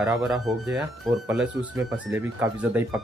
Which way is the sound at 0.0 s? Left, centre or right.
Centre.